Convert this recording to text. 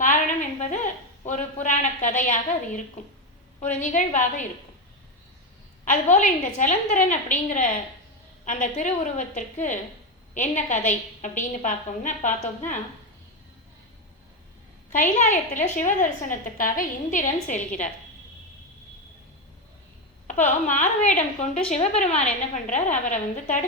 காரணம் என்பது ஒரு புராண கதையாக அது இருக்கும், ஒரு நிகழ்வாக இருக்கும். அதுபோல் இந்த ஜலந்தரன் அப்படிங்கிற அந்த திருவுருவத்திற்கு என்ன கதை அப்படின்னு பார்த்தோம்னா, கைலாயத்தில் சிவ தரிசனத்துக்காக இந்திரன் செல்கிறார். அப்போ மாறுவேடம் கொண்டு சிவபெருமான் என்ன பண்ணுறார், அவரை வந்து